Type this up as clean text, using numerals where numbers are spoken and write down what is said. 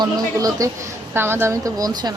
ফলমূলগুলোতে দামাদামি তো বনছে না।